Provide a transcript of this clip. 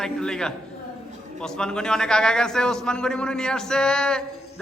একটু লেগা। ওসমান গনি অনেক আগা গেছে, ওসমান গনি মনে নিয়ে আসছে।